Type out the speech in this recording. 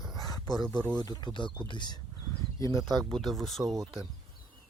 Переберу туди кудись. І не так буде висовувати.